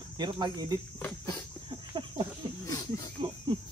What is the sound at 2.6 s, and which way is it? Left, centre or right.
Snake, centre.